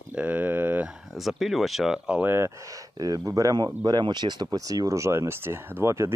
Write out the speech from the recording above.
запилювача, але беремо чисто по цій урожайності. 2,50.